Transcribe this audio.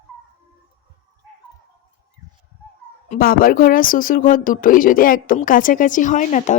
বাবার ঘর আর শ্বশুর ঘর দুটোই যদি একদম কাছাকাছি হয় না, তাহলে।